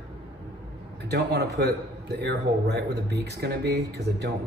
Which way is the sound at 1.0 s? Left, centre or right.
Right.